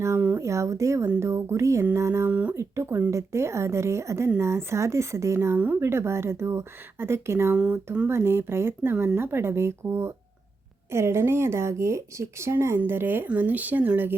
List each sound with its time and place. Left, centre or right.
0.3 s speech: right
2.2 s speech: centre
2.6 s speech: right
7.5 s speech: centre
8.0 s speech: right